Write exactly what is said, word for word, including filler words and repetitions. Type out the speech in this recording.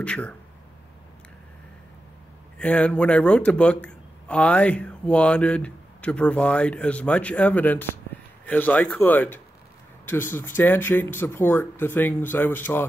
And when I wrote the book, I wanted to provide as much evidence as I could to substantiate and support the things I was talking.